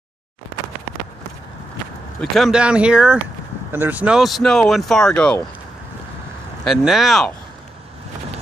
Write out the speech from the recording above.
We come down here and there's no snow in Fargo. And now,